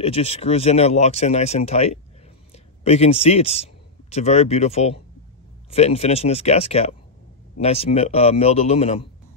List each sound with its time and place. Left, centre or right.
0.0 s speech: centre